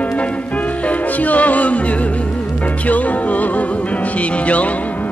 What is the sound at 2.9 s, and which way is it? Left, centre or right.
Music, left.